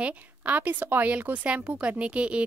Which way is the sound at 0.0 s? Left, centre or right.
Right.